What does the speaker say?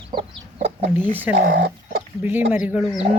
ನೋಡಿ, ಈ ಸಲ ಬಿಳಿ ಮರಿಗಳು.